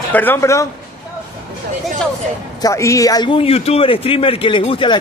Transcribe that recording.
Perdón, perdón. O sea, ¿y algún youtuber, streamer que les guste a las